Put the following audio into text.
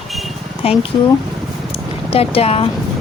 Thank you, tata.